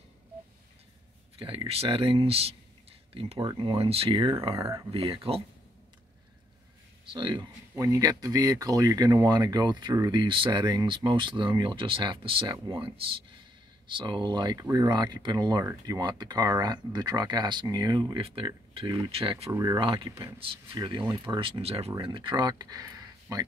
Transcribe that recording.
You've got your settings. The important ones here are vehicle. So when you get the vehicle, you're going to want to go through these settings. Most of them you'll just have to set once. So like rear occupant alert, do you want the truck asking you if they're to check for rear occupants? If you're the only person who's ever in the truck, might